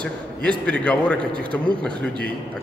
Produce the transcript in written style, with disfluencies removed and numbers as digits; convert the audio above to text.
Есть переговоры каких-то мутных людей, о